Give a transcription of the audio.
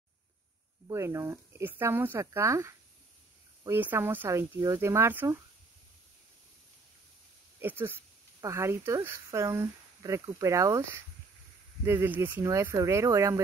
Bueno, estamos acá. Hoy estamos a 22 de marzo. Estos pajaritos fueron recuperados desde el 19 de febrero. Eran